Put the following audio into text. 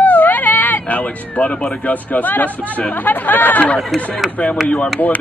Alex Butta Butta Gus Gus Gustafson. To our Crusader family, you are more than